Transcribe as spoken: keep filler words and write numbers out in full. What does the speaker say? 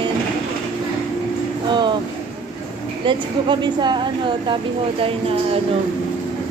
Oh. Let's go kami sa ano, Tabi Hoday na ano.